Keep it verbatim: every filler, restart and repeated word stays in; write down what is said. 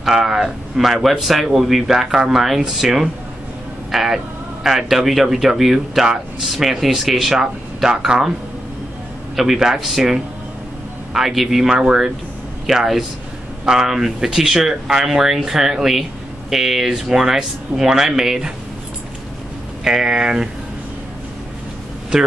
Uh, my website will be back online soon at, at w w w dot smanthony skate shop dot com. It'll be back soon. I give you my word, guys. Um, the t-shirt I'm wearing currently is one I, one I made, and